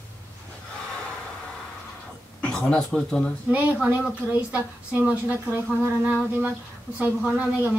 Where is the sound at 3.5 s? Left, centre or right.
Centre.